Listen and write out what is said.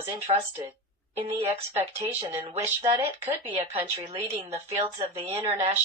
Entrusted in the expectation and wish that it could be a country leading the fields of the international.